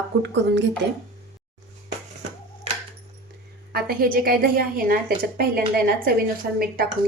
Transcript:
कूट करून घेते. आता हे जे काही दही आहे ना त्याच्यात पहिल्यांदा ना चवीनुसार मीठ टाकून.